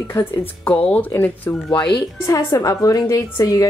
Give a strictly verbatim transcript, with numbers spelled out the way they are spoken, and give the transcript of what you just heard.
Because it's gold and it's white. This has some uploading dates so you guys